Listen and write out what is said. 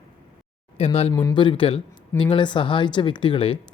എന്നാൽ മുൻപൊരിക്കൽ നിങ്ങളെ സഹായിച്ച വ്യക്തികളെ